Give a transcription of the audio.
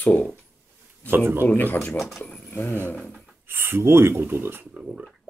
そう。その頃に始まったんだね。すごいことですね、これ。